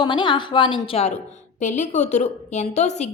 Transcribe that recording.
ఆహ్వానించారు. పెళ్లికూతురు ఎంతో.